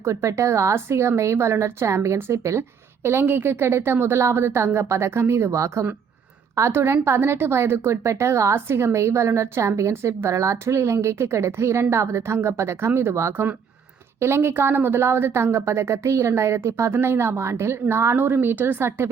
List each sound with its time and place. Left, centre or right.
0.0 s a woman's voice: right